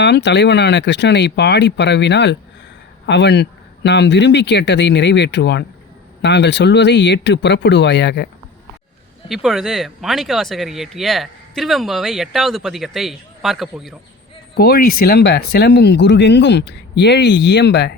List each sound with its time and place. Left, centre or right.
0.0 s speech: left
9.3 s speech: centre
14.5 s speech: left